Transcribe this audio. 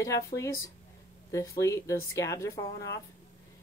Have fleas. The scabs are falling off.